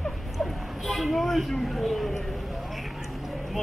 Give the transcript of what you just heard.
نگاهشون کن.